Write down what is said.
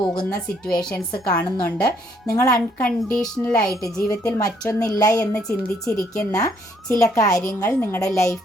പോകുന്ന സിറ്റുവേഷൻസ് കാണുന്നുണ്ട്. നിങ്ങൾ അൺകണ്ടീഷണലായിട്ട് ജീവിതത്തിൽ മറ്റൊന്നില്ല എന്ന് ചിന്തിച്ചിരിക്കുന്ന ചില കാര്യങ്ങൾ നിങ്ങളുടെ ലൈഫ്.